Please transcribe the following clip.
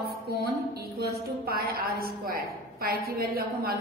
Of cone equals to pi r square. Pi की value आपको मालूम।